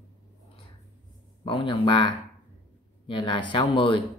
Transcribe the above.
4 nhân 3 vậy là 60.